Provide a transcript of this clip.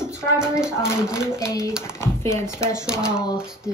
Subscribers, I will do a fan special. I'll do.